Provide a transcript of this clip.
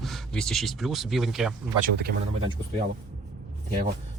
206 плюс, біленьке. Бачили, таке в мене на майданчику стояло. Я його